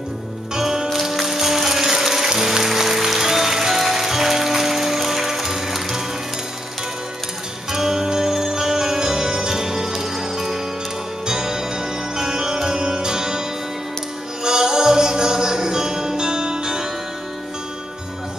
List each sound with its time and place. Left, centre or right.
0.6 s music: centre
7.7 s music: centre
14.4 s music: right